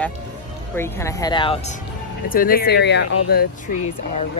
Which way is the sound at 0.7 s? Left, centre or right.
Centre.